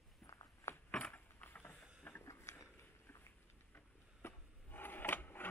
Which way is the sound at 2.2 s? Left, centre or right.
Left.